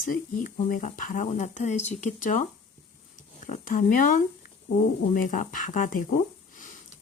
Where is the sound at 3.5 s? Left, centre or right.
Left.